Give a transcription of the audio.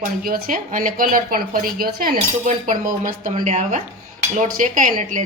પણ ગયો છે અને કલર પણ ફરી ગયો છે અને સુગંધ પણ બહુ મસ્ત મંડે આવવા. લોટ શેકાય ને એટલે.